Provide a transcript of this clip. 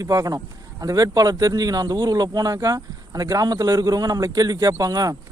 பார்க்கணும். அந்த வேட்பாளர் தெரிஞ்சுக்கணும். அந்த ஊர் உள்ள போனாக்கா அந்த கிராமத்தில் இருக்கிறவங்க நம்மளை கேள்வி கேட்பாங்க.